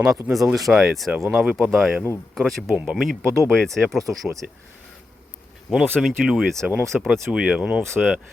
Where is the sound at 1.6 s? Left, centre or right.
Centre.